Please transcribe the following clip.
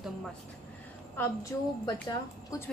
एकदम मस्त। अब जो बचा कुछ।